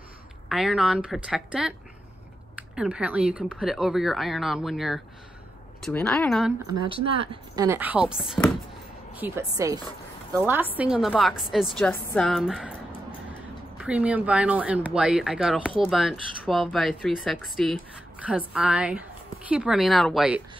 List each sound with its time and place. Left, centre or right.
0.5 s speech: centre
6.9 s speech: right
7.6 s a woman's voice: centre
13.7 s speech: centre